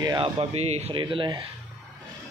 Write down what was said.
ये आप अभी ख़रीद लें।